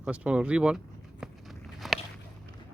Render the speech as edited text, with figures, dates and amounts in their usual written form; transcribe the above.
First ball ஒரு ரீபால்.